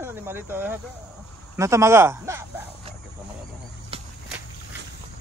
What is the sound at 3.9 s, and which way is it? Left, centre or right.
Walk, centre.